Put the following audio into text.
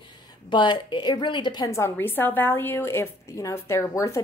But it really depends on resale value. If, you know, if they're worth a